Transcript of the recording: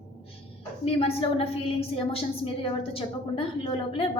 మీ మనసులో ఉన్న feelings, emotions మీరు ఎవరితో చెప్పకుండా లోపలే.